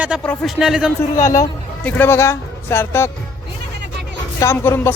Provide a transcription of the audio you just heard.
आता प्रोफेशनलिझम सुरू झालं. इकडे बघा, सार्थक काम करून बस.